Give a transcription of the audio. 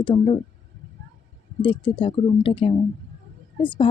তোমরা দেখতে থাকো রুমটা কেমন, বেশ ভালো।